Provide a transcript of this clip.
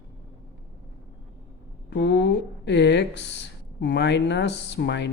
Two x minus minus.